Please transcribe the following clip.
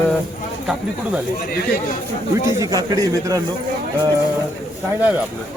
काकडी कुठून आली? विठीची काकडी आहे मित्रांनो. काय नाव आहे आपलं?